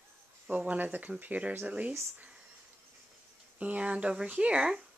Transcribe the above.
Well, one of the computers at least. And over here,